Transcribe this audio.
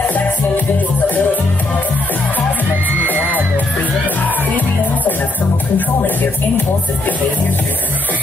Affects an individual's ability to focus, causing them to move around more frequently. They may also have trouble controlling their impulsive behavior.